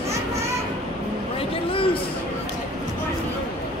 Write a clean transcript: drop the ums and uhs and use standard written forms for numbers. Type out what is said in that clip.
Break it loose.